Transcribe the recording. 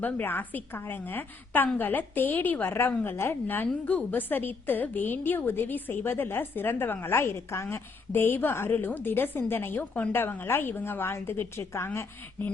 ராசிக்காரங்க தங்களை தேடி வர்றவங்களை நன்கு உபசரித்து வேண்டிய உதவி செய்வதில் சிறந்தவங்களா இருக்காங்க. தெய்வ அருளும் திட சிந்தனையும் கொண்டவங்களா இவங்க வாழ்ந்துகிட்டு இருக்காங்க.